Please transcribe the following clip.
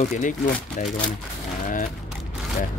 Tiện ích luôn. Đây các bác này. Đấy. Đây.